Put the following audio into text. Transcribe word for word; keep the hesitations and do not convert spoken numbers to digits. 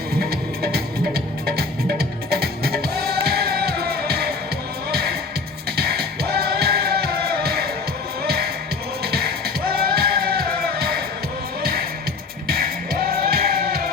(no speech)